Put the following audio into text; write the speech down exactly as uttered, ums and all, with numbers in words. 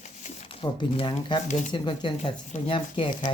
ก็เป็นหยังครับเดี๋ยวเซียนขอนแก่นก็สิพยายามแก้ไข